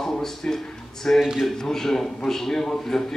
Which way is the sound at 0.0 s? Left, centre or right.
Centre.